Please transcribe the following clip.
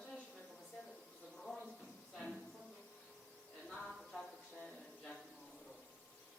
Що ми погасили ту заборгованість по спеціальному фонду на початок ще бюджетного року.